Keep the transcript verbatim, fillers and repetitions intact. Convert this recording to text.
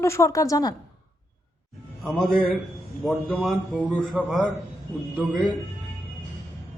সরকার জানান, আমাদের বর্ধমান পৌরসভার উদ্যোগে।